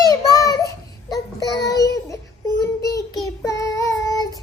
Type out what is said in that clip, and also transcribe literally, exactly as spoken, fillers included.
बार doctor मुंडी के pass.